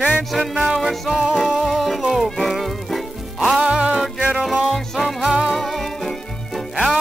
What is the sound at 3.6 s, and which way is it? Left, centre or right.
Music, right.